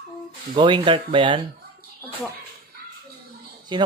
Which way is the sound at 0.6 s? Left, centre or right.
Centre.